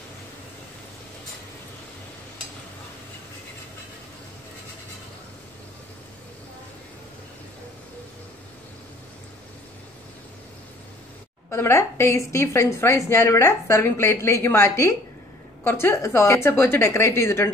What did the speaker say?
അപ്പൊ നമ്മുടെ tasty French fries ഞാനിവിടെ സെർവിങ് പ്ലേറ്റിലേക്ക് മാറ്റി കുറച്ച് കെച്ചപ്പ് വെച്ച് ഡെക്കറേറ്റ് ചെയ്തിട്ടുണ്ട്.